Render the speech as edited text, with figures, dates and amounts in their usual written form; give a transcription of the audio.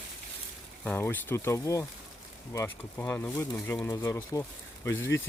А ось тут аво, важко, погано видно, вже воно заросло. Ось звідси.